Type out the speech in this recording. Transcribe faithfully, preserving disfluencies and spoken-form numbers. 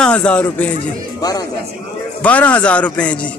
हज़ार रुपये हैं जी, बारह हज़ार रुपये हैं जी।